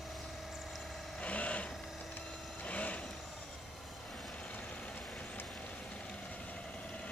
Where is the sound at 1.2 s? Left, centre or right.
Left.